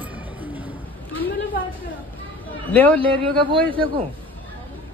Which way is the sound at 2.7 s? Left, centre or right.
Centre.